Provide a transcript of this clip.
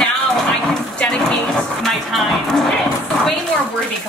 Now I can dedicate my time to this. Way more worthy.